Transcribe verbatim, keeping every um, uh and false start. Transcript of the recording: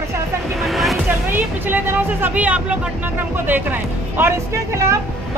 प्रशासन की मनमानी चल रही है। पिछले दिनों से सभी आप लोग घटनाक्रम को देख रहे हैं और इसके खिलाफ।